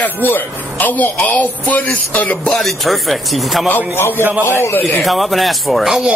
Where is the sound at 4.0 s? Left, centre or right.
Left.